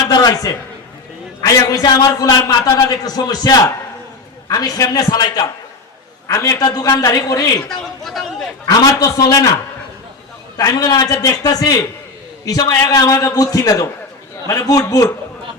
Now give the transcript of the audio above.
দ্বারা আইছে, আইয়া কইছে আমার ফুলার মাথাটা একটু সমস্যা, আমি কেমনে চালাইতাম, আমি একটা দোকানদারি করি, আমার তো চলে না। তাই আমি বললাম আচ্ছা দেখতাছি। এই সময় এক আমাকে বুট কিনে দাও, মানে বুট বুট।